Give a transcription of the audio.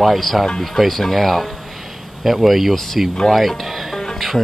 White side will be facing out. That way you'll see white trim.